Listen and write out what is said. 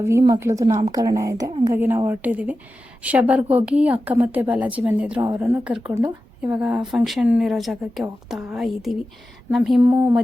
ಮಗಳದ್ದು ನಾಮಕರಣ ಇದೆ, ಹಾಗಾಗಿ ನಾವು ಹೊರಟಿದ್ದೀವಿ. ಶಬರ್ಗೆ ಹೋಗಿ ಅಕ್ಕ ಮತ್ತು ಬಾಲಾಜಿ ಬಂದಿದ್ದರು, ಅವರನ್ನು ಕರ್ಕೊಂಡು ಇವಾಗ ಫಂಕ್ಷನ್ ಇರೋ ಜಾಗಕ್ಕೆ ಹೋಗ್ತಾ ಇದ್ದೀವಿ. ನಮ್ಮ ಹಿಮ್ಮು.